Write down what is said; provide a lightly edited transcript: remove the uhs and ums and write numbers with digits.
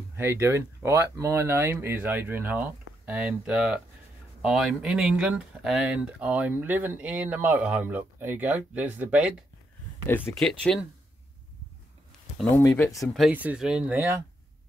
How you doing? Right, my name is Adrian Hart, and I'm in England, and I'm living in a motorhome. Look, there you go. There's the bed, there's the kitchen, and all my bits and pieces are in there.